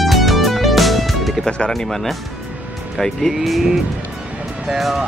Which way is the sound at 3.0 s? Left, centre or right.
Centre.